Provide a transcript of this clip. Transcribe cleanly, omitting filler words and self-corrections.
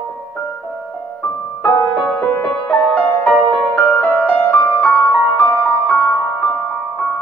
(no speech)